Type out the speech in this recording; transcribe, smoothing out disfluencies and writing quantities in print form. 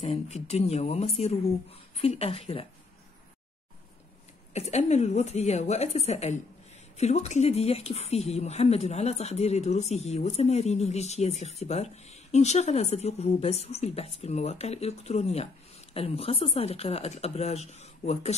في الدنيا ومصيره في الآخرة. أتأمل الوضعية وأتساءل: في الوقت الذي يعكف فيه محمد على تحضير دروسه وتمارينه لاجتياز الاختبار، انشغل صديقه باسو في البحث في المواقع الإلكترونية المخصصة لقراءة الأبراج وكشف.